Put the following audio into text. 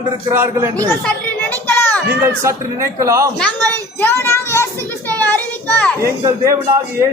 கொண்டிருக்கிறார்கள் என்று நீங்கள் சற்று நினைக்கலாம். நீங்கள் சற்று நினைக்கலாம். நாங்கள் தேவனாகிய இயேசு கிறிஸ்துவை அறிவிக்க எங்கள் தேவனாகிய.